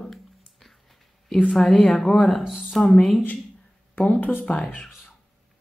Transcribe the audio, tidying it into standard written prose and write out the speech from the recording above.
E farei agora somente pontos baixos.